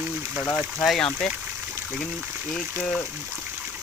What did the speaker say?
बड़ा अच्छा है यहाँ पे, लेकिन एक।